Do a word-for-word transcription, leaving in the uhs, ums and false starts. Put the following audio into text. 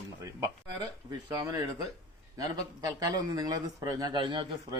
അറിയും. ബാ. നേരെ ഫിഷാമിനെ എടുത്ത് ഞാനിപ്പോൾ തൽക്കാലം ഒന്ന് നിങ്ങളത് സ്പ്രേ, ഞാൻ കഴിഞ്ഞ ആഴ്ച സ്പ്രേ.